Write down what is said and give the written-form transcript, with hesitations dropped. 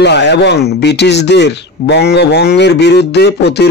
এবং ব্রিটিশদের বঙ্গভঙ্গের বিরুদ্ধে।